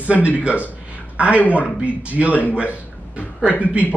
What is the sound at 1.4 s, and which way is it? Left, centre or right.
Speech, left.